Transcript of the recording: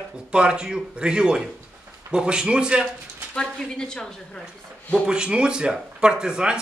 В Партію регіонів. Бо почнуться Партію вінничан вже гратися. Бо почнуться партизанські.